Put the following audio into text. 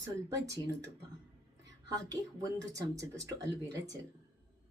ಸ್ವಲ್ಪ ಜೇನುತುಪ್ಪ, ಹಾಗೆ 1 ಚಮಚದಷ್ಟು aloe vera gel.